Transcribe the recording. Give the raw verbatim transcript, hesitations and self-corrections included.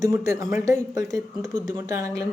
ബുദ്ധിമുട്ട്, നമ്മളുടെ ഇപ്പോഴത്തെ എന്ത് ബുദ്ധിമുട്ടാണെങ്കിലും.